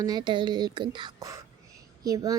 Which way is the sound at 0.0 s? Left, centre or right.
Centre.